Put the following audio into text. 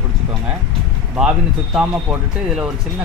பிடிச்சிக்கோங்க. பாபின் சுத்தாமல் போட்டுட்டு இதில் ஒரு சின்ன